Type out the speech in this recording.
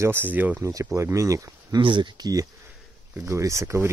Взялся сделать мне теплообменник ни за какие, как говорится, коври.